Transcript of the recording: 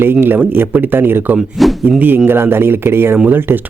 Playing 11 எப்படித்தான் இருக்கும்? இந்திய இங்கிலாந்து அணிகளுக்கு இடையேயான முதல் டெஸ்ட்.